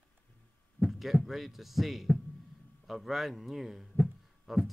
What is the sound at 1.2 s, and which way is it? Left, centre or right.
Speech, centre.